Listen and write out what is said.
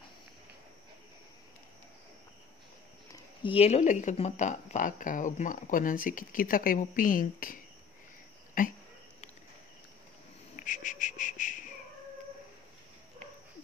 Yellow lagi kag mata paaka ug ma kunan si kita kay mo pink. Ay.